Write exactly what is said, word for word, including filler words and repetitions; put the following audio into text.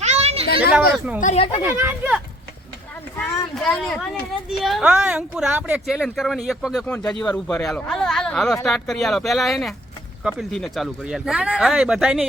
કેટલા વર્ષનો હું? તારી હટો. આમ જાને. ઓય અંકુર, આપણે એક ચેલેન્જ કરવાની, એક પગે કોણ જાજી વાર ઊભા રહે. હાલો હાલો, સ્ટાર્ટ કરી. હાલો, પેલા હે ને કપિલ થી ને ચાલુ કરી. હાલ. ના, ના, ઓય બધાય.